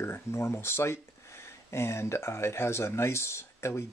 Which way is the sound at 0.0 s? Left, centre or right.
Left.